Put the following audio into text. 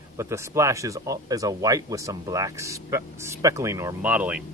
But the splash is a white with some black speckling or mottling.